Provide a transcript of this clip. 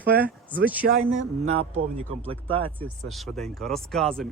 Звичайне, на повній комплектації, все швиденько розказуємо.